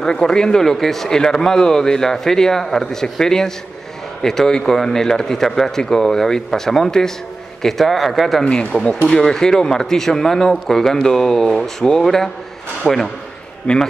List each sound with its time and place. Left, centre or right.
0.0 s speech: centre
8.8 s speech: centre
13.7 s a man's voice: left